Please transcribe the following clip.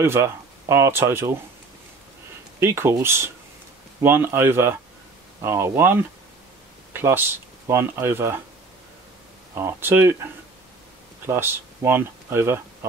Over R total equals 1 over R1 plus 1 over R2 plus 1 over